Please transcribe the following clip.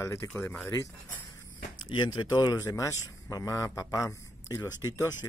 Atlético de Madrid. Y entre todos los demás, mamá, papá y los titos y